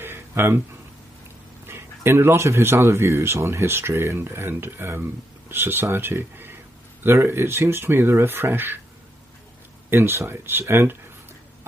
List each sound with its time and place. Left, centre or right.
0.0 s a sound: right
1.7 s speech: right
9.8 s speech: right